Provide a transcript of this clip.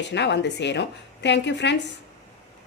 வந்து சேரும். Thank you friends.